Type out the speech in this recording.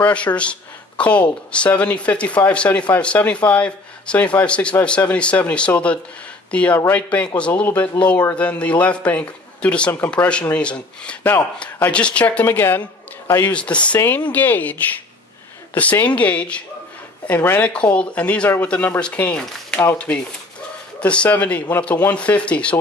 Pressures cold, 70, 55, 75, 75, 75, 65, 70, 70. So the right bank was a little bit lower than the left bank due to some compression reason. Now, I just checked them again. I used the same gauge, and ran it cold, and these are what the numbers came out to be. This 70 went up to 150, so